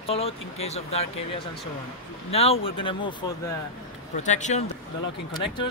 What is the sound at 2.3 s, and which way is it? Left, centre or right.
Speech, centre.